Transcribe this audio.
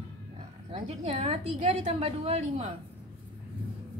Nah, selanjutnya 3 ditambah 2, 5.